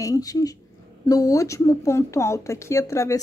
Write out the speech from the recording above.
No último ponto alto aqui, atravessando.